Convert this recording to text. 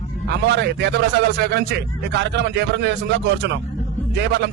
అమ్మవారి తీర్థప్రసాదాలు స్వీకరించి ఈ కార్యక్రమం జయప్రదం చేస్తుందిగా కోరుచున్నాం. జయపర్లం.